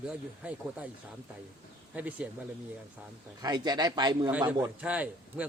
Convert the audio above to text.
เหลืออยู่ให้โควต้าอีก3ไตรให้ไปเสี่ยงบารมีกัน3ไตร ใครจะได้ไปเมืองบางบท ใช่เมือง